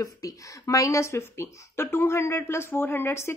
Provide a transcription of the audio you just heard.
50 minus 50, तो 200 plus 400।